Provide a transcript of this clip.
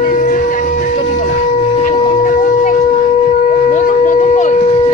মধু মধু কই?